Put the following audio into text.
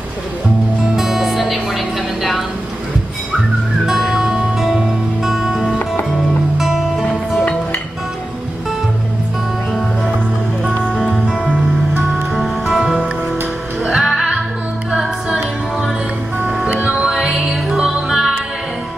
Activity. Sunday morning coming down. I see it. But then it's gonna rain for the next 2 days. I woke up Sunday morning with no way to hold my head.